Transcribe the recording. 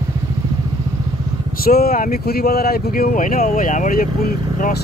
सो हामी खुदी बजार आइपुग्यौँ होइन। अब यहाँबाट यो पुल क्रस।